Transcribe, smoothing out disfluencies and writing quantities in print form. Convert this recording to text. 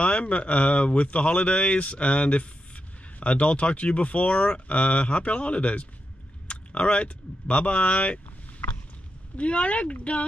Time with the holidays, and if I don't talk to you before, happy holidays. All right, bye-bye. Do you like?